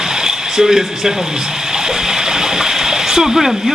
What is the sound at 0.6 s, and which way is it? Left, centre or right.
Speech, centre.